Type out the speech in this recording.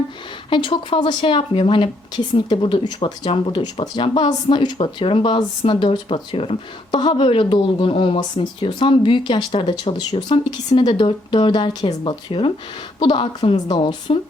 Hani çok fazla şey yapmıyorum. Hani kesinlikle burada 3 batacağım, burada 3 batacağım. Bazısına 3 batıyorum, bazısına 4 batıyorum. Daha böyle dolgun olmasını istiyorsam, büyük yaşlarda çalışıyorsam ikisine de 4'er kez batıyorum. Bu da aklınızda olsun.